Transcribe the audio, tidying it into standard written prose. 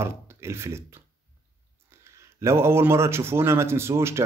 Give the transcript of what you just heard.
عرض الفليتو. لو أول مرة تشوفونا ما تنسوش.